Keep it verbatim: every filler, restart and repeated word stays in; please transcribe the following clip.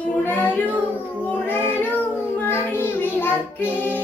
ഉണരൂ ഉണരൂ മണിവിളക്കേ.